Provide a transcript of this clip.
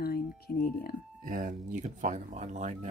Canadian. And you can find them online now.